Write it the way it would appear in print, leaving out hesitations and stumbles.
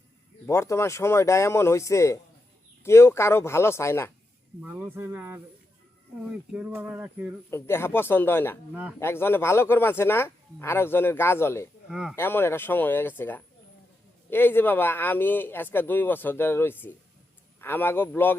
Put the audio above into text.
বর্তমান সময়টা এমন হয়েছে, কেউ কারো ভালো চায় না। ভালো চায় না, আর ওই কের বাবারা কের দেখা পছন্দ হয় না। না। একজনে ভালো করে মানছে না, আর একজনের গা জ্বলে। হ্যাঁ। এমন একটা সময় হয়ে গেছে গা। এই যে বাবা, আমি আজকে 2 বছর ধরে রয়েছি আমাগো ব্লগ।